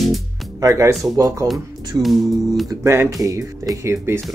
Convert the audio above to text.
All right, guys, so welcome to the man cave, aka the basement.